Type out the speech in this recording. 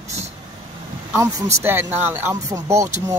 I'm from Staten Island. I'm from Baltimore.